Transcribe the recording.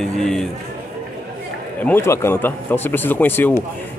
É muito bacana, tá? Então você precisa conhecer o